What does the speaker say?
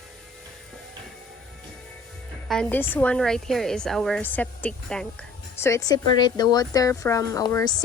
And this one right here is our septic tank. So it separates the water from our